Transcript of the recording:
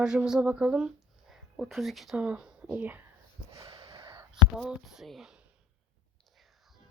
Şarjımıza bakalım. 32, tamam. İyi. Saat iyi.